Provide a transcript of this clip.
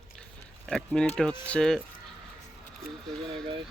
এক মিনিটে হচ্ছে।